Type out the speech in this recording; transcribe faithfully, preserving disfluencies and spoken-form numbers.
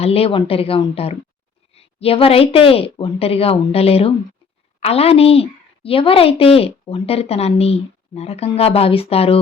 వాళ్ళే ఒంటరిగా ఉంటారు. ఎవరైతే ఒంటరిగా ఉండలేరో, అలానే ఎవరైతే ఒంటరితనాన్ని నరకంగా భావిస్తారో.